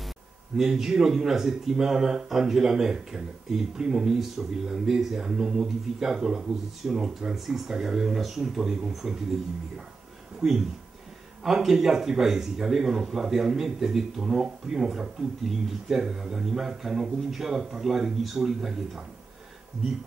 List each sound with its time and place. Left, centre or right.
0.6 s speech: centre
10.4 s speech: centre